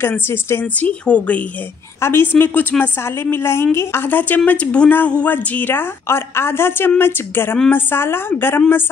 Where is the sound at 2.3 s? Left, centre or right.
Left.